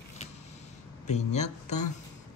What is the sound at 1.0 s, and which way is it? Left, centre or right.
Speech, centre.